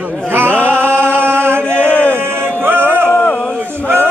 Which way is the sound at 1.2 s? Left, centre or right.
Right.